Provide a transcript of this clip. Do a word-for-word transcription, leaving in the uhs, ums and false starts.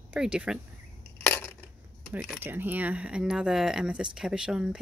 Very different. What have we got down here? Another amethyst cabochon.